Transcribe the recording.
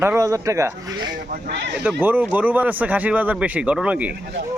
18,000 টাকা। এ তো গরু বাজার খাসির বাজার বেশি, ঘটনা কি?